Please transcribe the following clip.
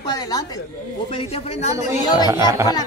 Para adelante. Vos pediste frenar, le dije. Yo venía con la